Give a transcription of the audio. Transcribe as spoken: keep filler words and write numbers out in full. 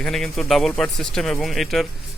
এখানে কিন্তু double part system এবং এটার।